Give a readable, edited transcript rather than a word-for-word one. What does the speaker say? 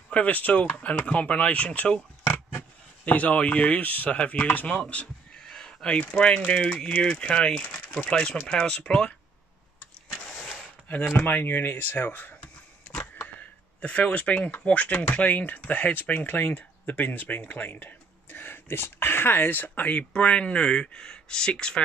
Crevice tool and a combination tool. These are used, so have used marks. A brand new UK replacement power supply, and then the main unit itself. The filter's been washed and cleaned, the head's been cleaned, the bin's been cleaned. This has a brand new 6,000